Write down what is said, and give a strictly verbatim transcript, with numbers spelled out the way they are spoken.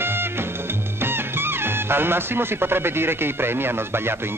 Al massimo si potrebbe dire che i premi hanno sbagliato in